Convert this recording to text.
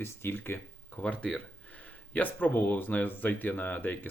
Стільки квартир. Я спробував зайти на деякі.